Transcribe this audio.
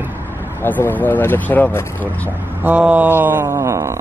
A to najlepszy rower, kurczę. O.